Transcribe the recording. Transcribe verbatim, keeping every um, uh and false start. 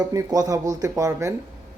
আপনি কথা বলতে পারবেন।